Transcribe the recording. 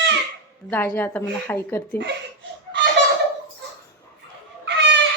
दाजी आता मला हाय करतील.